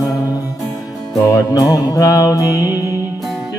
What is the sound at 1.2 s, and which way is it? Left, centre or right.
Music, left.